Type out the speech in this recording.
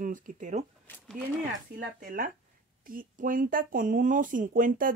Mosquitero. Viene así la tela. Cuenta con unos 50.